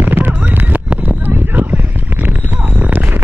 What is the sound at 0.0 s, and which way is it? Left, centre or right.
Clip-clop, right.